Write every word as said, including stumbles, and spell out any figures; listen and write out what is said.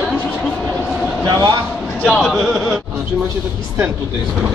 Działa? Działa. Znaczy macie taki stand tutaj.